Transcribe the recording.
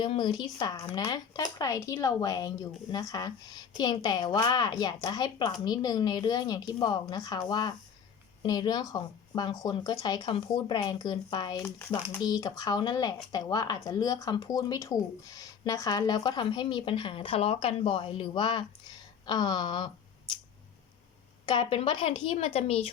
รื่องมือที่3นะ ถ้าใครที่ระแวงอยู่นะคะ เพียงแต่ว่าอยากจะให้ปรับนิดนึงในเรื่องอย่างที่บอกนะคะว่า ในเรื่องของบางคนก็ใช้คำพูดแรงเกินไปหวังดีกับเขานั่นแหละ แต่ว่าอาจจะเลือกคำพูดไม่ถูกนะคะ แล้วก็ทำให้มีปัญหาทะเลาะกันบ่อยหรือว่า กลายเป็นว่าแทนที่มันจะมี